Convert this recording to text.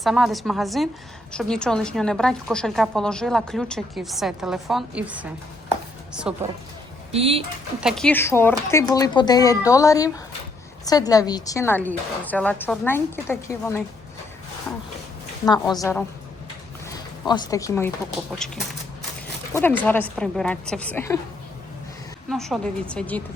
Сама десь в магазин, щоб нічого лишнього не брати, в кошелька положила ключик і все, телефон і все. Супер. І такі шорти були по 9 доларів. Це для Віті на літо. Взяла чорненькі такі вони на озеро. Ось такі мої покупочки. Будемо зараз прибирати це все. Ну що, дивіться, діти.